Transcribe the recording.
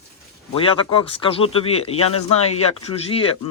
Бо я тако скажу тобі, я не знаю, як чужі.